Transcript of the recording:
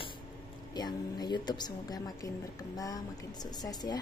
Yang YouTube semoga makin berkembang, makin sukses ya.